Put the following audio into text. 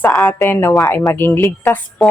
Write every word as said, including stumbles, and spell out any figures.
Sa atin, nawa ay maging ligtas po.